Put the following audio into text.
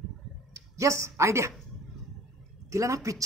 Yes, idea. तिला ना picture.